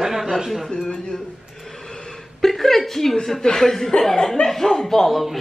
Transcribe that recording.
Прекрати вот это позихать, задолбала уже.